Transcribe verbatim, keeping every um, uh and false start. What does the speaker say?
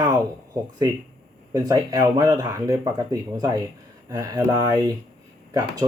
หกสิบ เป็นไซส์ L มาตรฐานเลยปกติผมใส่ อะไร กับ